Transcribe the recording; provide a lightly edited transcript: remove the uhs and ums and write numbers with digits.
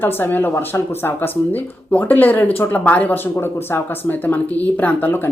సమయంలో వర్షాలు కురిసే అవకాశం ఉంది. 1 లేదా 2 చోట్ల భారీ వర్షం కూడా కురిసే అవకాశం అయితే మనకి ఈ ప్రాంతాల్లో.